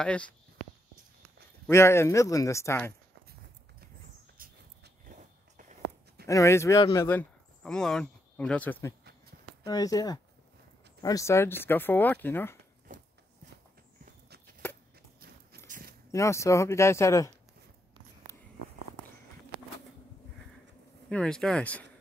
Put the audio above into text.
Guys, we are in Midland this time. Anyways, we are in Midland. I'm alone. No one else with me. Anyways, yeah. I decided to just go for a walk, you know? So I hope you guys had a... Anyways, guys.